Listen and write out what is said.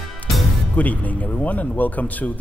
Good evening, everyone, and welcome to